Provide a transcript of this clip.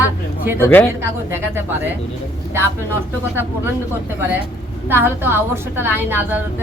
সে তো বিয়ের কাগজ দেখাতে পারে যে আপনি নষ্ট কথা প্রমাণ করতে পারে, তাহলে তো অবশ্যই তার আইন আদালতে।